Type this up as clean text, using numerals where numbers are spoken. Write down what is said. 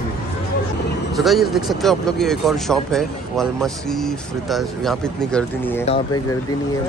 तो गाइस ये देख सकते हो आप लोग, ये एक और शॉप है वालमासी फ्रिताज। यहाँ पे इतनी गर्दी नहीं है, यहाँ पे गर्दी नहीं है।